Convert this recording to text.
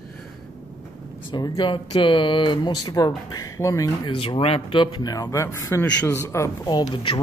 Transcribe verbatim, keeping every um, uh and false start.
So we got uh, most of our plumbing is wrapped up now. That finishes up all the